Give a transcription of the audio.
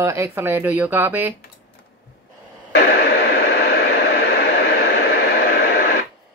X-ray, do you copy?